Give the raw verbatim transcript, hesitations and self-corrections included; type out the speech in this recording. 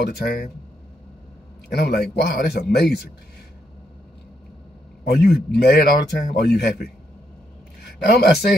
The time. And I'm like, wow, that's amazing. Are you mad all the time? Or are you happy? Now, I'm not saying